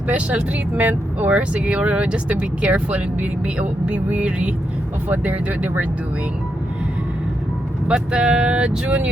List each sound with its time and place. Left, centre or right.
0.8 s speech: right
7.9 s speech: centre